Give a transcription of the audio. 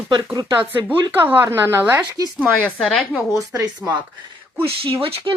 Суперкрута цибулька, гарна належкість, має середньо-гострий смак. Кущівочки.